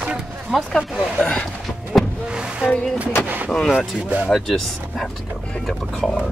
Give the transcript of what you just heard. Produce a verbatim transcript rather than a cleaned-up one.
Most comfortable. How are you this evening? Oh, not too bad. I just have to go pick up a car.